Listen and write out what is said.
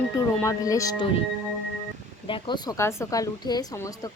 To Roma village story. দেখো, সকাল সকাল উঠে সমস্ত।